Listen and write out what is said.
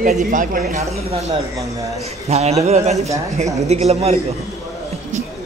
உட்காந்து பார்க்க நடந்துட்டு தான்டா இருப்பாங்க. நாங்கள் ரெண்டு பேரும் உட்காந்து குதூகலமாக இருக்கும்.